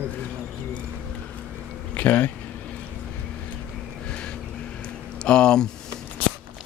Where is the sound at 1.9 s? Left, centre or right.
Left.